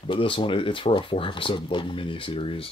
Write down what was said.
But this one, it's for a 4-episode like mini series.